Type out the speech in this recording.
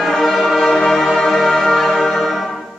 (no speech)